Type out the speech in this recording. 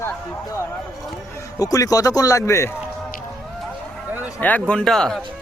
উকুলি কতক্ষণ লাগবে? 1 ঘন্টা।